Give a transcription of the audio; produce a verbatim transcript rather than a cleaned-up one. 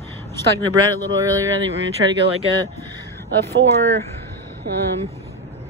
Just talking to Brett a little earlier. I think we're gonna try to go like a, a four, um,